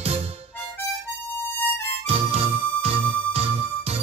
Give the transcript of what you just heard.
(no speech)